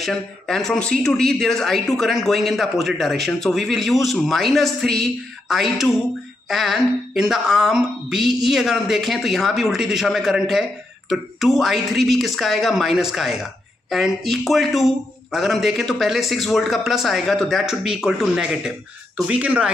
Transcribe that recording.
And from C to D there is I2 current going in the opposite direction. So we will use minus 3 I2, and in the arm BE अगर हम देखें तो यहाँ भी उल्टी दिशा में current है, तो 2 I3 भी किसका आएगा, माइनस का आएगा। And equal to अगर हम देखें तो पहले 6 वोल्ट का प्लस आएगा, तो that should be equal to negative. तो we can write.